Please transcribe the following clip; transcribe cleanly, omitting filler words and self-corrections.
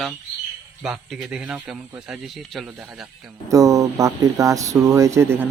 বাঘটিকে দেখে নাও কেমন করে সাজিয়েছি, চলো দেখা যাক কেমন। তো বাঘটির কাজ শুরু হয়েছে, দেখে।